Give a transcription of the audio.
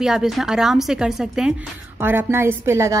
भी आप इसमें आराम से कर सकते हैं और अपना इस पे लगा।